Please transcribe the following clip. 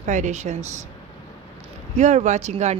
Inspirations. You are watching our